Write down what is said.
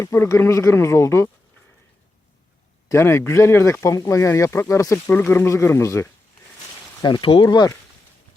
Böyle kırmızı kırmızı oldu. Yani güzel yerdeki pamukla yani yaprakları sırf böyle kırmızı kırmızı. Yani tohur var.